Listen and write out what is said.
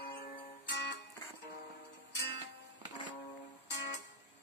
(no speech)